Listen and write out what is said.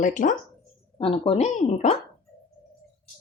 ఇట్లా అనుకొని ఇంకా.